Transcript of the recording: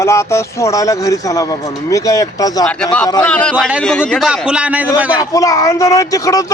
मला आता सोडायला घरी चला बाबा, मी काय एकटा जात नाही त्या रागात. सोडायचं बघू, तू बापूला आणायचं बघा. बापूला आणलं नाही तिकडं.